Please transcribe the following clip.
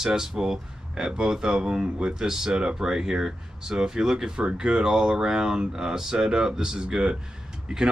Successful at both of them with this setup right here. So if you're looking for a good all-around setup, this is good. You can